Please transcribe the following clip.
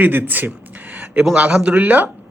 দিচ্ছি এবং আলহামদুলিল্লাহ।